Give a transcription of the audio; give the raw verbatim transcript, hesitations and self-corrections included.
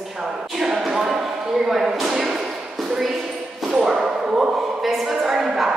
Counting. One, and you're going two, three, four. Cool. This foot's already back.